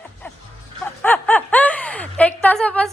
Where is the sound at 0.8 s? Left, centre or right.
Centre.